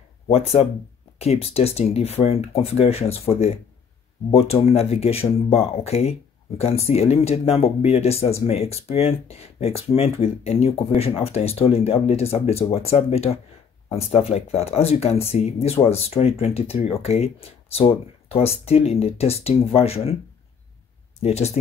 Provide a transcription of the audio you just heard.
WhatsApp keeps testing different configurations for the bottom navigation bar. Okay, we can see a limited number of beta testers may experiment with a new configuration after installing the latest updates of WhatsApp beta and stuff like that. As you can see, this was 2023. Okay, so it was still in the testing version,